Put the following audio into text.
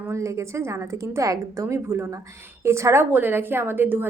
কেমন লেগেছে জানাতে কিন্তু একদমই ভুলো না। এছাড়াও বলে রাখি, আমাদের দু